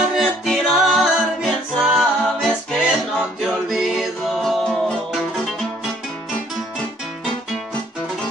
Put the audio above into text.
Retirar, bien sabes que no te olvido.